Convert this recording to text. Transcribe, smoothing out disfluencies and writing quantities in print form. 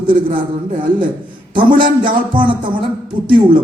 இருக்கிறார்கள் என்று அல்ல. தமிழன், யாழ்ப்பாண தமிழன் புத்தி உள்ள.